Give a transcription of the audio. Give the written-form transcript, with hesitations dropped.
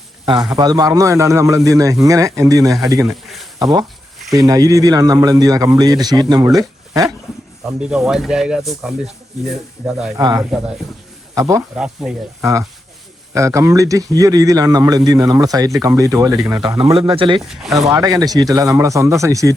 അപ്പോൾ അത് മറന്നു വേണ്ടാണ് നമ്മൾ എന്ത് ചെയ്യുന്നത്, ഇങ്ങനെ എന്ത് ചെയ്യുന്നത്, അടിക്കുന്നത്. അപ്പോൾ പിന്നെ ഈ രീതിയിലാണ് നമ്മൾ എന്ത് ചെയ്യുന്നത്, കംപ്ലീറ്റ് ഷീറ്റിന് മുകളിൽ. खम्बी का ऑयल जाएगा तो खम्बी ये ज़्यादा आएगा, ज़्यादा आएगा। അപ്പോൾ रास्ट नहीं आएगा। കംപ്ലീറ്റ് ഈ ഒരു രീതിയിലാണ് നമ്മൾ എന്ത് ചെയ്യുന്നത്, നമ്മുടെ സൈറ്റിൽ കംപ്ലീറ്റ് ഓയിൽ അടിക്കുന്നത് കേട്ടോ. നമ്മളെന്താ വെച്ചാൽ വാടകേന്റെ ഷീറ്റല്ല, നമ്മളെ സ്വന്തം ഷീറ്റ്.